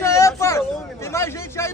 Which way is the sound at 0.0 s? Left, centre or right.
Centre.